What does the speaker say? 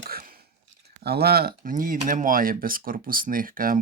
Але в ній немає безкорпусних КМ.